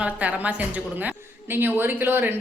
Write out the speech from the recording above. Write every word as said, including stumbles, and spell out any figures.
நல்லா தரமாக செஞ்சு கொடுங்க. நீங்கள் ஒரு கிலோ ரெண்டு.